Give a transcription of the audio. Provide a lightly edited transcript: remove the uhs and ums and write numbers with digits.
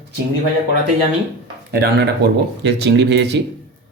চিংড়ি ভাজা করাতেই আমি রান্নাটা করব, যে চিংড়ি ভেজেছি।